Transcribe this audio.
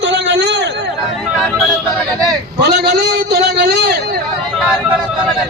ತೊಲಗಲಿ, ತೊಲಗಲಿ, ತೊಲಗಲಿ.